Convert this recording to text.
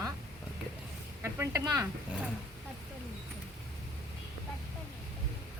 Okay. Cut பண்ணட்டுமா?